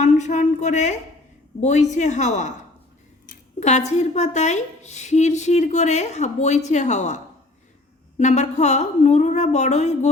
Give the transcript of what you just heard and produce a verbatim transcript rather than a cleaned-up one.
শন করে বইছে হাওয়া। গাছের পাতায় শিরশির করে বইছে হাওয়া। নাম্বার খ, নুরুরা বড়ই।